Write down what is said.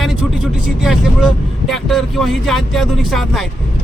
आणि छोटी छोटी शेती असल्यामुळं ट्रॅक्टर किंवा ही जी अत्याधुनिक साधनं आहेत.